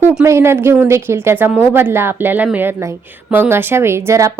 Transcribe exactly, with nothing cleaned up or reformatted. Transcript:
खूप मेहनत घेऊन देखील त्याचा मोबदला आपल्याला मिळत नाही. मग अशा वेळी जर आपण